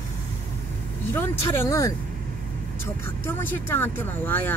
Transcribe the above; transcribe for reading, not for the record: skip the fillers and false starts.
이런 차량은 저 박경훈 실장한테만 와야.